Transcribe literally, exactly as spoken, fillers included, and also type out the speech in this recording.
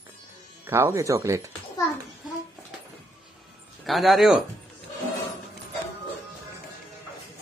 खाओगे चॉकलेट? कहाँ जा रहे हो?